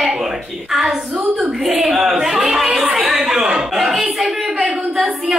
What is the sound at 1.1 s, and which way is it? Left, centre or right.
Speech, right.